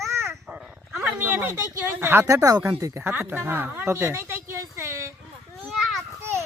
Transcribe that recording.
আমার মেয়ে নেই তাই কি হয়েছে? হাতেটা ওখান থেকে, হাতেটা, হ্যাঁ, ওকে। আমার মেয়ে নেই তাই কি হয়েছে?